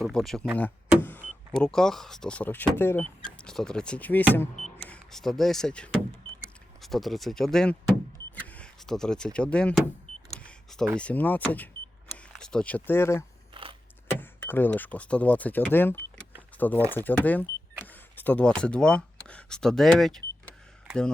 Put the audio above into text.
Приборчик у мене в руках: 144, 138, 110, 131, 131, 118, 104, крилишко 121, 121, 122, 109.